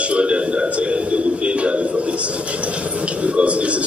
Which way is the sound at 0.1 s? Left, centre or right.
Right.